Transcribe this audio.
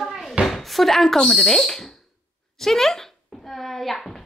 Voor de aankomende week. Zin in? Ja.